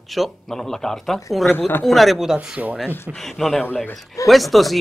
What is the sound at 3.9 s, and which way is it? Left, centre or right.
Speech, centre.